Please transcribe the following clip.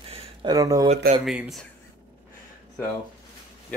I don't know what that means. So.